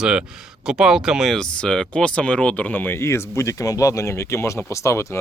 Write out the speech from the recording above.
З копалками, з косами роторними і з будь-яким обладнанням, яке можна поставити на